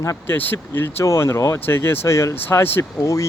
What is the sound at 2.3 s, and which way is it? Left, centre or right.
Speech, left.